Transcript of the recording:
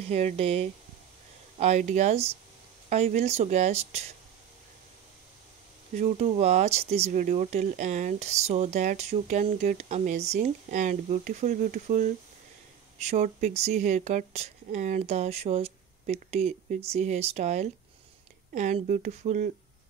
Hair day ideas. I will suggest you to watch this video till end so that you can get amazing and beautiful, beautiful short pixie haircut and the short pixie hairstyle and beautiful.